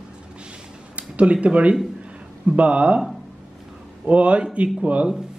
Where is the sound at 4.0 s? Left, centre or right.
Right.